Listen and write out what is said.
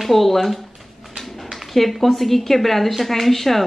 Ampola. Que consegui quebrar, deixar cair no chão.